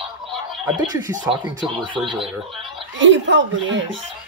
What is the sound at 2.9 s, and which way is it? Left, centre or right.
Speech, right.